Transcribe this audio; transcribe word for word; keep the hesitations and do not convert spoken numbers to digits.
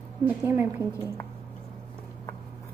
I'm looking at my pinky.